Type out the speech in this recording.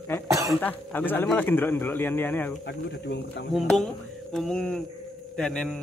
Entah, aku soalnya malah ndelok-ndelok lian-liane aku. Aku udah di wong pertama. Mumpung Danen.